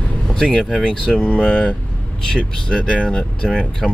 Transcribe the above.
I'm thinking of having some chips down at Mount